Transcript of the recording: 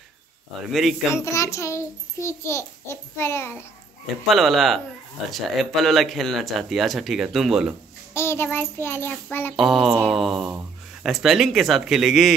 और मेरी company Apple वाला। एप्पल वाला, अच्छा एप्पल वाला खेलना चाहती है। अच्छा ठीक है, तुम बोलो। A double P L apple. O spelling के साथ खेलेगी।